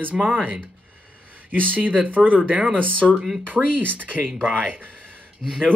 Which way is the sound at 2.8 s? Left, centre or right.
Right.